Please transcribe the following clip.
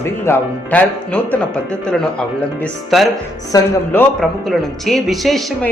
ఉంటారు. నూతన పద్ధతులను అవలంబిస్తారు. సంఘంలో ప్రముఖుల నుంచి విశేషమైన